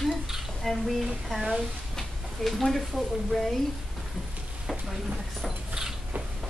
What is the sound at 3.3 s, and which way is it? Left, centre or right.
Speech, centre.